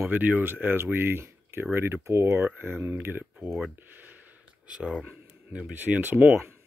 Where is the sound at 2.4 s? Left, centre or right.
Right.